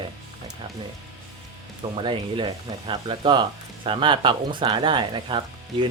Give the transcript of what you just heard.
นะครับนี่ ลงมาได้อย่างนี้เลยนะครับ แล้วก็สามารถปรับองศาได้นะครับยืน